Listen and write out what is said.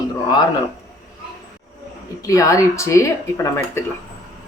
வந்துடும். ஆறுனதும் இட்லி ஆறிடுச்சு. இப்போ நம்ம எடுத்துக்கலாம்.